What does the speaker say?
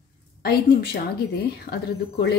5 ನಿಮಿಷ ಆಗಿದೆ, ಅದರದ್ದು ಕೊಳೆ.